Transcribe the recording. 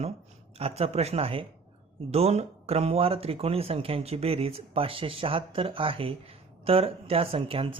आजचा प्रश्न आहे, दोन क्रमवार त्रिकोणी संख्यांची बेरीज 576 आहे, तर त्या संख्यांचा.